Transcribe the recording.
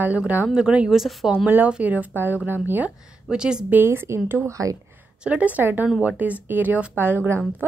Parallelogram, we're going to use a formula of area of parallelogram here, which is base into height. So let us write down what is area of parallelogram.